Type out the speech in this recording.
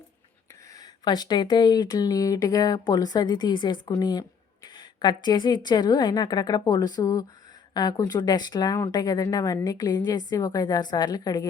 First అయితే వీటిని నీట్గా పొలుసు అది తీసేసుకుని కట్ చేసి ఇచ్చారు. అయినా అక్కడక్కడ పొలుసు కొంచెం డస్ట్లా ఉంటాయి కదండి, అవన్నీ క్లీన్ చేసి ఒక 5-6 సార్లు కడిగి.